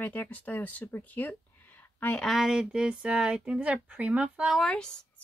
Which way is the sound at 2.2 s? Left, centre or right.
Centre.